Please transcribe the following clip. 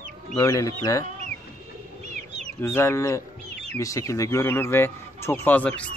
Böylelikle düzenli bir şekilde görünür ve çok fazla pislik.